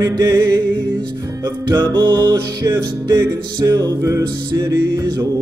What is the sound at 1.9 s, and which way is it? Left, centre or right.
Music, right.